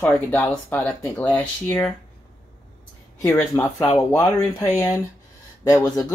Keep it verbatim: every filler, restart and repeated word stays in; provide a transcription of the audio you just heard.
Target dollar spot, I think, last year. Here is my flower watering pan. That was a good.